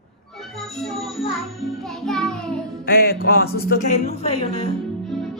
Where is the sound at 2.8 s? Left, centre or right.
Left.